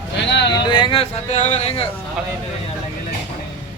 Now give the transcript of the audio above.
ఏం కాదు, సత్య ఏం కాదు.